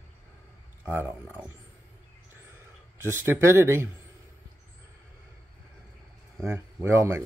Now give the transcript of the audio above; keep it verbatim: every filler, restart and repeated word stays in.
I don't know. Just stupidity. Eh, we all make